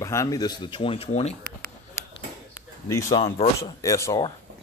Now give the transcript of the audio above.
Behind me, this is the 2020 Nissan Versa SR.